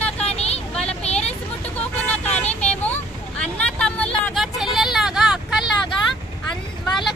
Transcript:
కానీ వాళ్ళ పేరెంట్స్ ముట్టుకోకున్నా కానీ మేము అన్న తమ్ముల్లాగా, చెల్లెల్లాగా, అక్కల్లాగా వాళ్ళ.